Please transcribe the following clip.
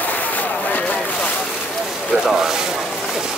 这个到了。